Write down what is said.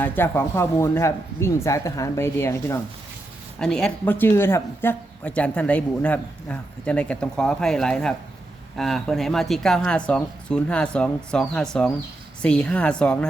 เจ้าของข้อมูลนะครับ วิ่งสายทหารใบแดงพี่น้อง อันนี้แอดบ่จื้อนะครับจักอาจารย์ท่านใดบุนะครับอาจารย์ใดก็ต้องขออภัยหลายนะครับ เพิ่นให้มาที่ 952 052 252 452นะ